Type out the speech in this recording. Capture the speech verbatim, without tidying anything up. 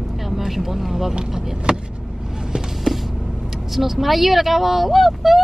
Ja, vi har ikke bånd, vi har bare papir på det. Så nå skal vi ha julegaver! Woo!